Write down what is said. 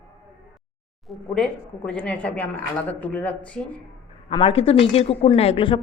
কুকুরের জন্য এসবই আমি আলাদা তুলে রাখছি। আমার কিন্তু নিজের কুকুর না, এগুলো সব।